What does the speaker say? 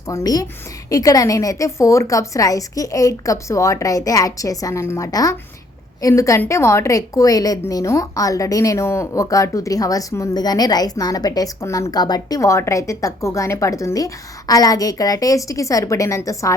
ఇక్కడ నేనైతే 4 కప్స్ రైస్కి 8 కప్స్ వాటర్ అయితే యాడ్ చేశాను అనమాట. ఎందుకంటే వాటర్ ఎక్కువ వేయలేదు నేను. ఆల్రెడీ నేను ఒక 2-3 అవర్స్ ముందుగానే రైస్ నానబెట్టేసుకున్నాను కాబట్టి వాటర్ అయితే తక్కువగానే పడుతుంది. అలాగే ఇక్కడ టేస్ట్కి సరిపడినంత సాల్ట్.